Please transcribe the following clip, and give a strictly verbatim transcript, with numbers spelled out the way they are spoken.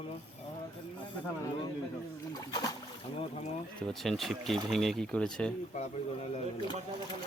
দেখতে পাচ্ছেন ছিপটি ভেঙে কি করেছে।